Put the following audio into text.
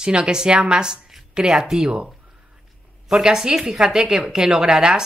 Sino que sea más creativo. Porque así, fíjate que lograrás.